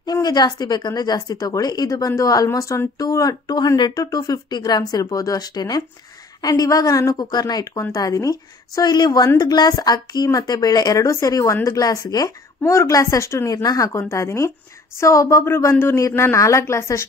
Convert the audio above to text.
ನಿಮಗೆ ಜಾಸ್ತಿ ಬೇಕಂದರೆ ಜಾಸ್ತಿ ತೊಗೊಳ್ಳಿ. ಇದು ಬಂದು ಆಲ್ಮೋಸ್ಟ್ ಒಂದು 200 to 250 grams ಇರ್ಬೋದು ಅಷ್ಟೇ. ಆ್ಯಂಡ್ ಇವಾಗ ನಾನು ಕುಕ್ಕರ್ನ ಇಟ್ಕೊತಾ ಇದ್ದೀನಿ. ಸೊ ಇಲ್ಲಿ 1 ಗ್ಲಾಸ್ ಅಕ್ಕಿ ಮತ್ತು ಬೇಳೆ ಎರಡೂ ಸೇರಿ 1 ಗ್ಲಾಸ್ಗೆ 3 ಗ್ಲಾಸಷ್ಟು ನೀರನ್ನ ಹಾಕೊತಾ ಇದ್ದೀನಿ. ಸೊ ಒಬ್ಬೊಬ್ಬರು ಬಂದು ನೀರನ್ನ 4 ಗ್ಲಾಸಷ್ಟು.